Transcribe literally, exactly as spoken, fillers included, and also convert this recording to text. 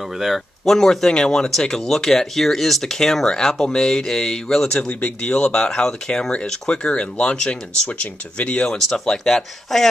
Over there. One more thing I want to take a look at here is the camera. Apple made a relatively big deal about how the camera is quicker in launching and switching to video and stuff like that. I